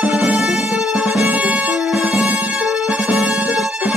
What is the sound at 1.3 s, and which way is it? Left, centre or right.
Music, right.